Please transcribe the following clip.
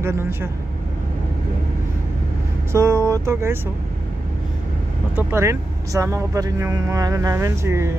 Ganun siya. So, ito guys, oh. Ito pa rin. Kasama ko pa rin yung mga ano namin, si